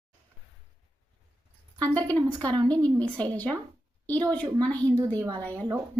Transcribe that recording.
అందరికీ నమస్కారం అండి. నేను మీ శైలజ. ఈరోజు మన హిందూ దేవాలయాల్లో